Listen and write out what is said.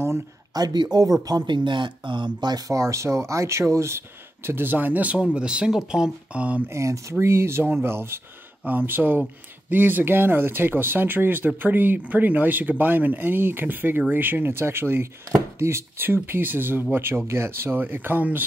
I'd be over pumping that by far. So I chose to design this one with a single pump and three zone valves. So these again are the Taco Sentries. They're pretty nice. You could buy them in any configuration. It's actually these two pieces is what you'll get. So it comes.